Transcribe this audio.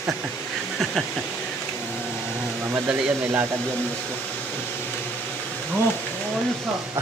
Mamadali yan, may lakad yan, boss ko. Oh, ayos ah.